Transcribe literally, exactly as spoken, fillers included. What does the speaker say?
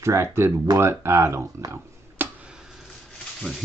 Extracted what, I don't know. But